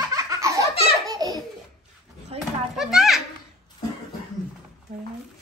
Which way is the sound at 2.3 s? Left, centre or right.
Right.